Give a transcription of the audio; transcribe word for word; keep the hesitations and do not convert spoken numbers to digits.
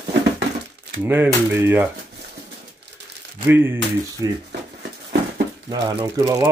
Neljä. Viisi. Nämähän on kyllä.